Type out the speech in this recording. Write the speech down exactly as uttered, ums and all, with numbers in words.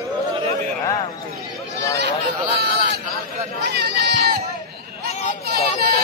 হ্যাঁ।